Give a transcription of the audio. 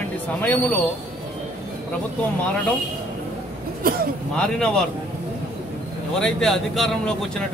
సమయంలో ప్రభుత్వం మారడం, మారిన వారు ఎవరైతే అధికారంలోకి వచ్చిన.